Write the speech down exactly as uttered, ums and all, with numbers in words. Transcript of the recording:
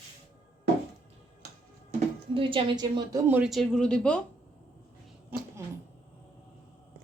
দুই চামচের মতো মরিচের গুঁড়ো দিব। হুম।